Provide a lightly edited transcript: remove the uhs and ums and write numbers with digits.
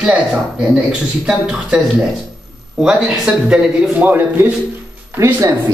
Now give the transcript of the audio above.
3، لأن x أس 2 تختزلات. وغادي نحسب الدالة ديالي في moins ولا plus l'infini.